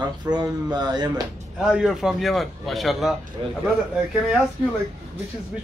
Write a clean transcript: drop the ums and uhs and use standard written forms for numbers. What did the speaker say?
I'm from Yemen. Ah, you're from Yemen, mashallah. Welcome. Brother, can I ask you, like, which